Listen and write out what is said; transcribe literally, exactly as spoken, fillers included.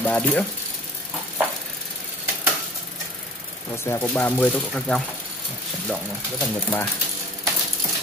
Ba đĩa. Xe có ba mươi tốc độ khác nhau, chuyển động rất là mượt mà.